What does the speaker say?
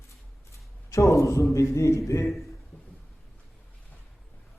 Çoğunuzun bildiği gibi.